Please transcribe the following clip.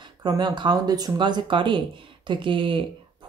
그러면 가운데 중간 색깔이 되게